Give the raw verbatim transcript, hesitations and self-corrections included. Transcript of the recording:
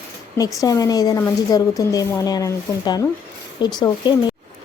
Next time అయినా ఏదైనా మంచి జరుగుతుందేమో అని అని అనుకుంటాను. It's okay.